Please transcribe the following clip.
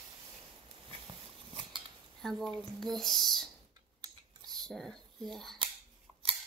Have all this. So yeah.